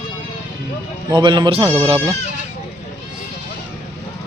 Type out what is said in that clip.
Mobile number सांगा बरं आपला.